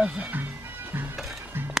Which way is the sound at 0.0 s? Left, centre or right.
Right.